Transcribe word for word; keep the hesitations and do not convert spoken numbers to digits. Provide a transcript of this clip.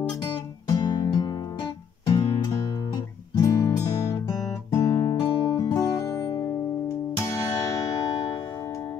(no speech)